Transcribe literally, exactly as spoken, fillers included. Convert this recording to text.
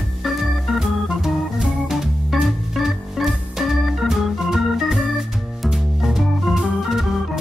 (no speech)